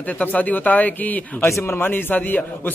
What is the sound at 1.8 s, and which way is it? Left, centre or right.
Speech, left.